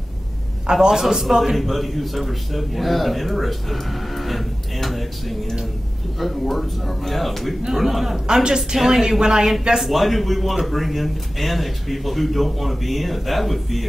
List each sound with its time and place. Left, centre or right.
0.7 s a woman's voice: centre
9.8 s speech: centre